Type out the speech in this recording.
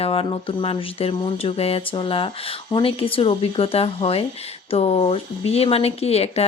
নতুন মানুষদের মন জোগাইয়া চলা, অনেক কিছুর অভিজ্ঞতা হয়। তো বিয়ে মানে কি একটা।